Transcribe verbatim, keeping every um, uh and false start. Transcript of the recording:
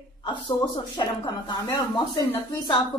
अफसोस और शर्म का मकाम है। और मोहसिन नकवी साहब को।